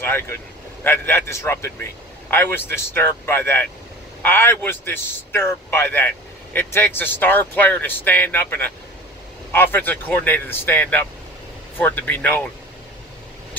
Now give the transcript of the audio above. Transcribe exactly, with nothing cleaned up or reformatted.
I couldn't. That, that disrupted me. I was disturbed by that. I was disturbed by that. It takes a star player to stand up and an offensive coordinator to stand up for it to be known.